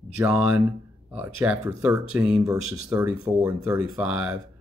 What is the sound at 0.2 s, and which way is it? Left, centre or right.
Speech, centre.